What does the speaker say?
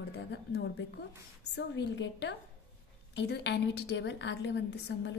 ನೋಡಿದಾಗ ನೋಡಬೇಕು. So will get ಇದು ಆ್ಯನ್ಯುಟಿ ಟೇಬಲ್. ಆಗಲೇ ಒಂದು ಸಮ್ಮಲ್ಲಿ.